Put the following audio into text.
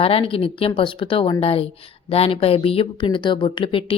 ద్వారానికి నిత్యం పసుపుతో ఉండాలి. దానిపై బియ్యపు పిండితో బొట్లు పెట్టి.